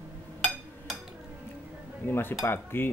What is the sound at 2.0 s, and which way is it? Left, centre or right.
Cutlery, left.